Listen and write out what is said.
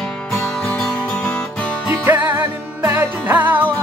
You can't imagine how.